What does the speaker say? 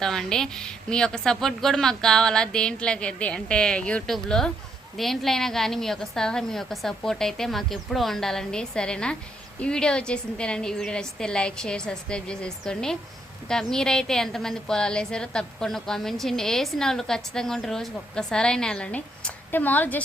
అండి. మీ యొక్క సపోర్ట్ కూడా మాకు కావాలా దేంట్లోకైతే, అంటే యూట్యూబ్లో దేంట్లో అయినా కానీ మీ యొక్క సలహా, మీ యొక్క సపోర్ట్ అయితే మాకు ఎప్పుడూ ఉండాలండి, సరేనా? ఈ వీడియో వచ్చేసింతేనండి. ఈ వీడియో నచ్చితే like, share, subscribe చేసేసుకోండి. ఇంకా మీరైతే ఎంతమంది పొలాలు వేసారో తప్పకుండా కామెంట్ చేయండి. వేసిన వాళ్ళు ఖచ్చితంగా ఉంటే రోజుకి ఒక్కసారి అయినా వెళ్ళండి. అంటే మామూలు జస్ట్.